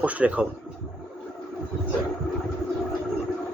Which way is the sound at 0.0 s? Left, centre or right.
Right.